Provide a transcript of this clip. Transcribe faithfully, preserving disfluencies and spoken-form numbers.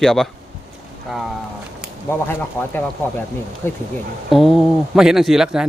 เกี่ยวปะ ก็ บอกว่าให้มาขอแต่ว่าพ่อแบบนี้ก็เคยถือเยอะอยู่ โอ้มาเห็นจังซี่ลักษณะ